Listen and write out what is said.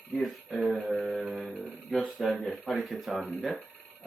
Bir gösterge hareket halinde.